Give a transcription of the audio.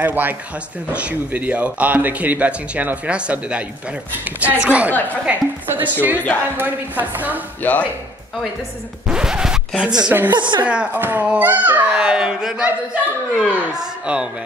custom shoe video on the Katie Betzing channel. If you're not subbed to that, you better freaking subscribe. Guys, look, okay. So the shoes that I'm going to be custom. Yeah. Wait. Oh wait, this isn't. That's so sad. Oh, babe, they're not the shoes. Oh man.